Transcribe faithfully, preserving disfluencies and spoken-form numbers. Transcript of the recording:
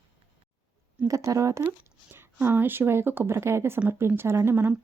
ఇంకా తర్వాత శివయ్యకు కొబ్బరికాయ అయితే సమర్పించాలని మనం.